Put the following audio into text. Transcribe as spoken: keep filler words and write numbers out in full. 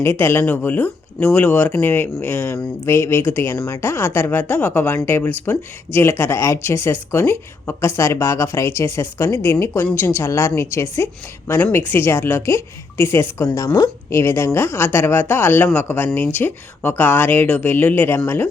తెల్ల నువ్వులు నువ్వులు ఊరకనే వే వేగుతాయి అన్నమాట. ఆ తర్వాత ఒక one table spoon జీలకర్ర యాడ్ చేసేసుకొని ఒక్కసారి బాగా ఫ్రై చేసేసుకొని దీన్ని కొంచెం చల్లారనిచ్చేసి మనం మిక్సీ జార్లోకి తీసేసుకుందాము ఈ విధంగా. ఆ తర్వాత అల్లం ఒక వన్ ఇంచ్, ఒక ఆరేడు వెల్లుల్లి రెమ్మలు.